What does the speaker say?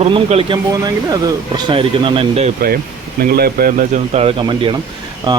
തുടർന്നും കളിക്കാൻ പോകുന്നതെങ്കിൽ അത് പ്രശ്നമായിരിക്കും എന്നാണ് എന്റെ അഭിപ്രായം. നിങ്ങളുടെ അഭിപ്രായം എന്താ വെച്ചാൽ താഴെ കമൻറ്റ് ചെയ്യണം.